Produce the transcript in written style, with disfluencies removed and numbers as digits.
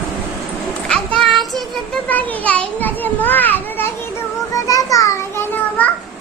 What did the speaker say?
একটা আছে তো পাখি গাইন গাছে মা এত দেখি দেবো কথা কেন হবো।